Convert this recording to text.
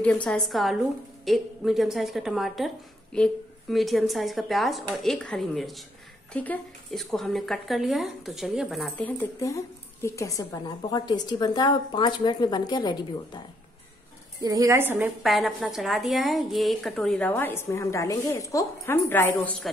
Medium size का आलू, एक मीडियम साइज का टमाटर, एक मीडियम साइज का प्याज और एक हरी मिर्च। ठीक है, इसको हमने कट कर लिया है। तो चलिए बनाते हैं, देखते हैं कि कैसे बना है। बहुत टेस्टी बनता है और 5 मिनट में बनकर रेडी भी होता है। ये देखिए गाइस, हमने पैन अपना चढ़ा दिया है। ये एक कटोरी रवा इसमें हम डालेंगे, इसको हम ड्राई रोस्ट करेंगे।